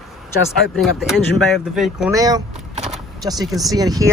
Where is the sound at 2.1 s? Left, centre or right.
Centre.